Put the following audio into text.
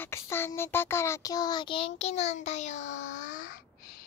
たくさん寝たから今日は元気なんだよ。